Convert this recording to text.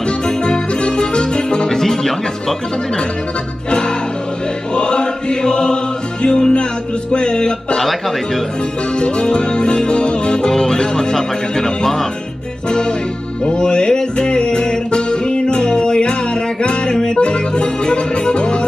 Is he young as fuck or something? Or? I like how they do that. Oh, this one sounds like it's gonna bump. Soy como debe ser y no voy a rajarme, tengo que.